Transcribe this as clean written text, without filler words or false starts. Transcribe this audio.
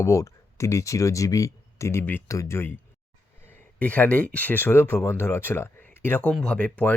অমর, তিনি চিরজীবী, তিনি মৃত্যুঞ্জয়ী। এখানেই শেষ হলো প্রবন্ধ রচনা। এরকমভাবে পয়েন্ট।